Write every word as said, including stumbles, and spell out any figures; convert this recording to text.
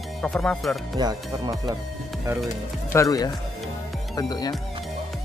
Cover muffler. Ya, cover muffler baru ini. Baru ya bentuknya.